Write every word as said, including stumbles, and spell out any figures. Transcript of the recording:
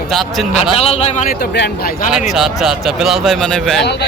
যাচ্ছেন না। বেলাল ভাই মানে তো ব্র্যান্ড ভাই, জানেনই। আচ্ছা আচ্ছা আচ্ছা, বেলাল ভাই মানে ব্র্যান্ড।